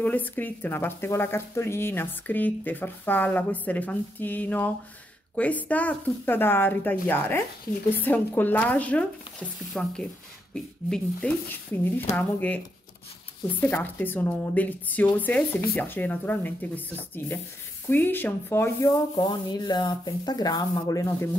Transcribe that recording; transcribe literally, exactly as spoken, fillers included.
Con le scritte, una parte con la cartolina, scritte, farfalla, questo elefantino, questa tutta da ritagliare, quindi questo è un collage, c'è scritto anche qui vintage, quindi diciamo che queste carte sono deliziose se vi piace naturalmente questo stile. Qui c'è un foglio con il pentagramma, con le note.